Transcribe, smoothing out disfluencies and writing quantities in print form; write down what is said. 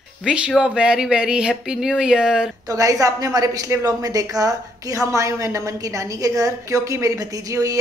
Wish you a very very happy new year. तो guys, आपने हमारे पिछले व्लॉग में देखा कि हम आए हुए हैं नमन की नानी के घर, क्योंकि मेरी भतीजी हुई।